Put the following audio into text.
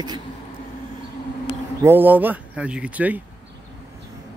Rollover, as you can see.